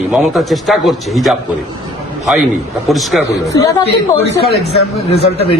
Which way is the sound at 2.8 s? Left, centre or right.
Centre.